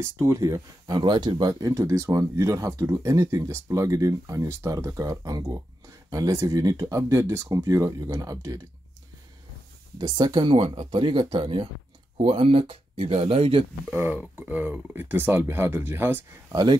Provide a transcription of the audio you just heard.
Tool here and write it back into this one. You don't have to do anything, just plug it in and you start the car and go. Unless if you need to update this computer, you're gonna update it. The second one, الطريقة الثانية هو أنك إذا لا يوجد اتصال بهذا الجهاز، عليك.